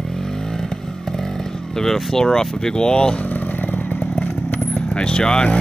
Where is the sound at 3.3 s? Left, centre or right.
Left.